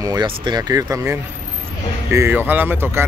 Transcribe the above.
Como ya se tenía que ir también. Y ojalá me tocara.